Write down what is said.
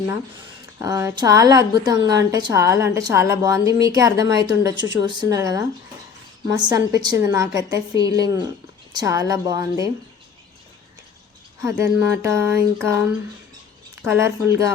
చాలా అద్భుతంగా అంటే చాలా అంటే చాలా బాగుంది. మీకే అర్థమవుతుండొచ్చు, చూస్తున్నారు కదా, మస్తు అనిపించింది నాకైతే, ఫీలింగ్ చాలా బాగుంది అదనమాట. ఇంకా కలర్ఫుల్గా.